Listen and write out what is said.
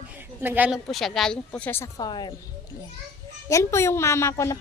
Nag-ano po siya, galing po siya sa farm. Yan. Yan po yung mama ko na.